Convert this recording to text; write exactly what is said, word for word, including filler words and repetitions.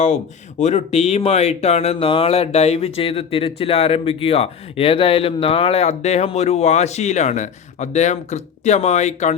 ഒരു ടീമായിട്ടാണ് നാളെ ഡൈവ് ചെയ്ത് തിരച്ചിൽ ആരംഭിക്കുക. ഏതായാലും നാളെ അദ്ദേഹം ഒരു വാശിയിലാണ്. അദ്ദേഹം കൃത്യമായി.